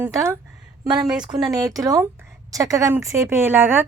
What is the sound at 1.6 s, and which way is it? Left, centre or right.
A woman's voice, right.